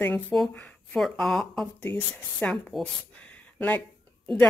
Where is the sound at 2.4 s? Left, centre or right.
Centre.